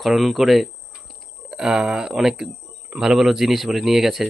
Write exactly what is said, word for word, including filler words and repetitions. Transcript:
খনন করে অনেক ভালো ভালো জিনিস বলে নিয়ে গেছে।